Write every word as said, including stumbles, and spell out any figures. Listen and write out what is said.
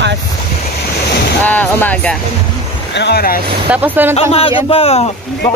Ah, umaga. Anong oras? Tapos pa ng Ah, umaga tanghalian. pa. Baka.